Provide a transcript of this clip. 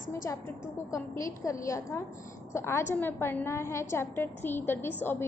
में चैप्टर 2 को कंप्लीट कर लिया था। तो आज हमें पढ़ना है चैप्टर 3 the